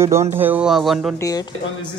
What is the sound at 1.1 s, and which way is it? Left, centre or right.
Speech, centre.